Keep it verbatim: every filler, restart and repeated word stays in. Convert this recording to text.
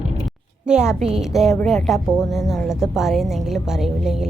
ദേ അബി, ഇത് എവിടെയാട്ടാ പോകുന്നതെന്നുള്ളത് പറയുന്നെങ്കിൽ പറയൂല്ലെങ്കിൽ.